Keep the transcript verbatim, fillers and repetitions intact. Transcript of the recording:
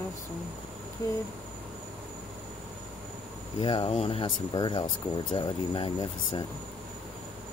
Kid. Yeah, I want to have some birdhouse gourds. That would be magnificent.